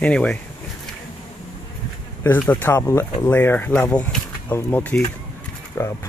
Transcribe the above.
Anyway, this is the top layer level of multi.